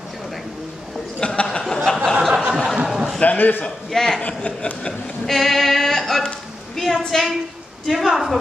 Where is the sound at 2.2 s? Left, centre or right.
Centre.